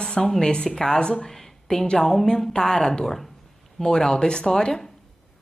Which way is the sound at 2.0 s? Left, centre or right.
Centre.